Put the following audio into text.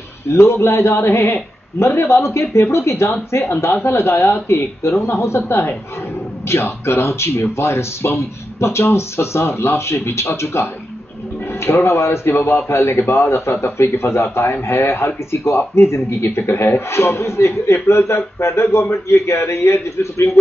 लोग लाए जा रहे हैं। मरने वालों के फेफड़ों की जांच से अंदाजा लगाया कि कोरोना हो सकता है। क्या कराची में वायरस बम 50,000 लाशें बिछा चुका है? कोरोना वायरस की वबा फैलने के बाद अफरा तफरी की फजा कायम है। हर किसी को अपनी जिंदगी की फिक्र है। 24 अप्रैल तक फेडरल गवर्नमेंट ये कह रही है, जिसमें सुप्रीम।